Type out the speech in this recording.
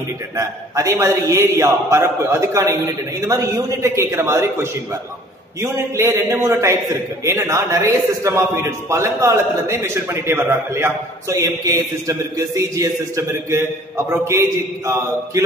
Unit என்ன, அதே மாதிரி ஏரியா பரப்பு அதுக்கான யூனிட் என்ன, இந்த மாதிரி யூனிட்டை கேட்கிற மாதிரி கொஸ்டின் வரலாம். யூனிட்லயே ரெண்டு மூணு டைப்ஸ் இருக்கு. என்னன்னா நிறைய system of units பழங்காலத்துல இருந்தே மெஷர் பண்ணிட்டே வர்றாங்க இல்லையா? So MK system இருக்கு, சிஜிஎஸ் சிஸ்டம் இருக்கு, அப்புறம் கேஜி கிலோ.